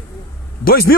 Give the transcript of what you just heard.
2.000?